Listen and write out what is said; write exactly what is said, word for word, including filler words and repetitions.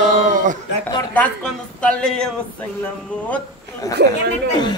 ¿Te acordás cuando salíamos en la moto?